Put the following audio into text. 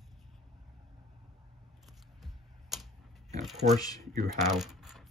And of course, you have